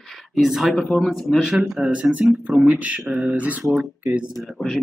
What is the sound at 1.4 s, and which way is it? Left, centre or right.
Speech, centre.